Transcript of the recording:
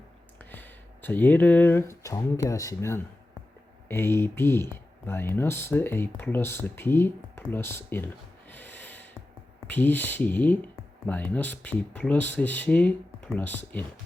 자, 얘를 전개하시면 AB 마이너스 A 플러스 B 플러스 1, BC 마이너스 B 플러스 C 플러스 1.